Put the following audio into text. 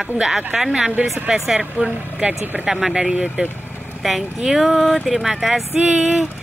Aku nggak akan ngambil sepeser pun gaji pertama dari YouTube. Thank you, terima kasih.